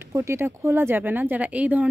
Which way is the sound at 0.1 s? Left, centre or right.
Right.